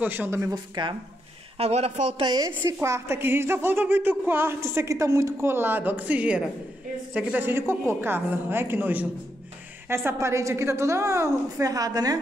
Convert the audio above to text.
Colchão também vou ficar. Agora falta esse quarto aqui. Gente, tá faltando muito quarto. Esse aqui tá muito colado. Olha que sujeira. Esse aqui tá cheio de cocô, Carla. Ai, que nojo. Essa parede aqui tá toda ferrada, né?